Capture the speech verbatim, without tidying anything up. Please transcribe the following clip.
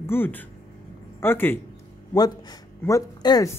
Good. Okay. What what else?